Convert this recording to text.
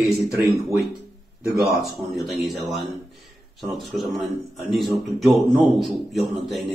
Biisi Drink with the Gods on jotenkin sellainen, sanottaisiko semmoinen niin sanottu nousujohdanteinen.